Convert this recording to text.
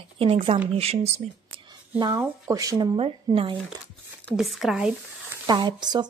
इन examinations में। Now question number 9, describe types of